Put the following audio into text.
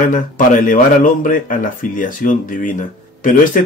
Para elevar al hombre a la filiación divina. Pero este